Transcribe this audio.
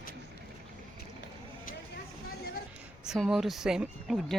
समोर सेम.